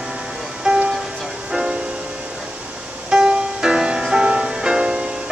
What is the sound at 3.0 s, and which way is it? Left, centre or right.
Music, centre.